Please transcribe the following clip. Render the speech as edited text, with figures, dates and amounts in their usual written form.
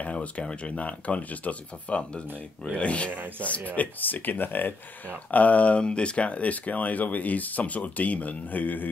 Howard's character in that kind of just does it for fun, doesn't he? Really? Yeah, exactly. Yeah. Sick in the head. Yeah. This guy is obviously, he's some sort of demon who